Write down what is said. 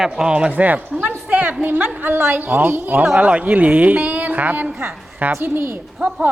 บอ๋อมันแซ่บ มันแซ่บนี่มันอร่อย อ๋อ อีหลีอีหลอ อ๋ออร่อยอีหลี แมน ครับ แมนค่ะ ครับ ที่นี่พ่อ